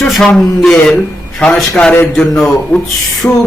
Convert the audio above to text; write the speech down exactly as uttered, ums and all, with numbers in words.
সংঘের সংস্কারের জন্য উৎসুক।